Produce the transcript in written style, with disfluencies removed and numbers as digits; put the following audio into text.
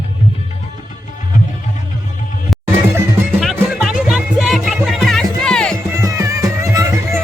ঠাকুর বাড়ি যাচ্ছে, ঠাকুর আবার আসবে।